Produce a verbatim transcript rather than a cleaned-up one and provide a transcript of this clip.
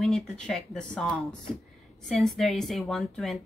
We need to check the songs since there is a one twenty.